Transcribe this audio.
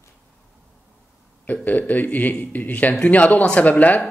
Yəni dünyada olan səbəblər.